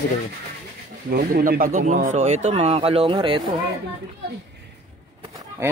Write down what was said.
Pagod na pagod, no? So ito mga kalonger, ito.